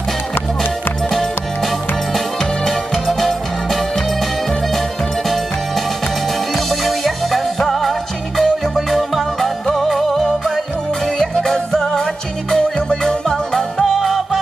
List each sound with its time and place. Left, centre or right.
2.1 s music: centre
6.5 s music: centre
11.1 s music: centre
13.7 s music: centre